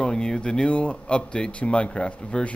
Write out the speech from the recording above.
Showing you the new update to Minecraft, version.